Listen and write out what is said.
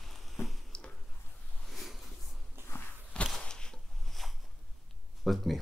Let me